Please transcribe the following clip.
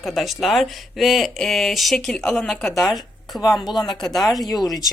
Arkadaşlar ve şekil alana kadar, kıvam bulana kadar yoğuracağım.